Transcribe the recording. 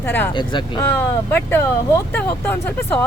ತರ. ಬಟ್ ಹೋಗ್ತಾ ಹೋಗ್ತಾ ಒಂದ್ ಸ್ವಲ್ಪ.